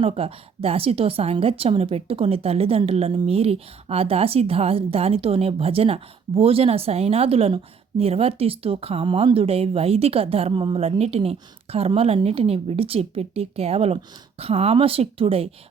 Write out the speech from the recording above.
ఒక దాసితో సాంగత్యమును పెట్టుకుని తల్లిదండ్రులను మీరి ఆ దాసి దానితోనే భజన భోజన శయనాదులను నిర్వర్తిస్తూ కామాంధుడై వైదిక ధర్మములన్నిటినీ కర్మలన్నిటినీ విడిచిపెట్టి కేవలం కామశక్తుడై.